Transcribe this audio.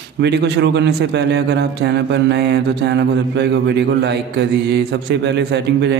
Video को शुरू करने से पहले अगर आप चैनल पर नए हैं तो चैनल को सब्सक्राइब और वीडियो को लाइक कर दीजिए। सबसे पहले सेटिंग पे जाएंगे।